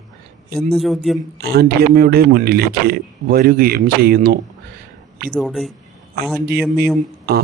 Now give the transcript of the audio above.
എന്ന ചോദ്യം ആൻറ്റിയമ്മയുടെ മുന്നിലേക്ക് വരികയും ചെയ്യുന്നു. ഇതോടെ ആൻറ്റിയമ്മയും ആ